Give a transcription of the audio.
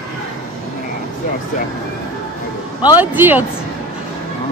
Все, все. Молодец!